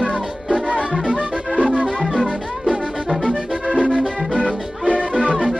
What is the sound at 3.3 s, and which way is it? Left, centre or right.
Music, left.